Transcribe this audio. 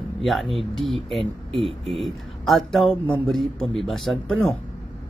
Yakni DNAA atau memberi pembebasan penuh.